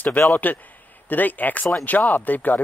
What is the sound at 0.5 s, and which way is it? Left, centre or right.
Speech, left.